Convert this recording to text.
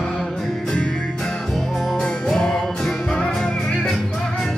Walk a mile in my